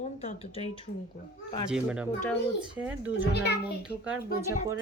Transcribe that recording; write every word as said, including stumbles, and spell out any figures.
ততটাই ঠুনকো। ম্যাডাম। পার্থক্যটা হচ্ছে দুজনের মধ্যকার বোঝাপড়া।